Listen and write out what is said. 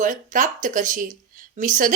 प्राप्त करशील. मी सदैव.